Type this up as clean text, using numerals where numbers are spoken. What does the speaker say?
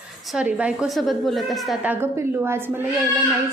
Sorry, बायकोसोबत बोलत असतात. अगं पिल्लू, आज मला यायला नाही.